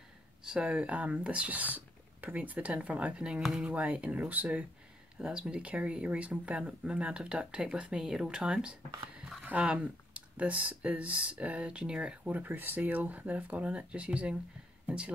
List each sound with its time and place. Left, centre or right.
0.5 s speech: right
5.1 s speech: centre
12.3 s speech: right